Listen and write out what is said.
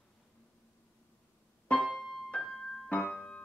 (no speech)